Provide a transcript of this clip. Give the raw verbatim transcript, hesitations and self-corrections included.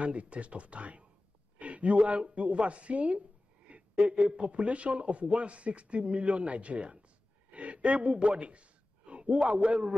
The test of time. You are overseeing a, a population of one hundred sixty million Nigerians, able bodies who are well.